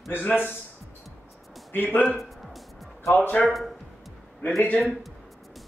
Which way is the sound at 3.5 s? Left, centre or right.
Centre.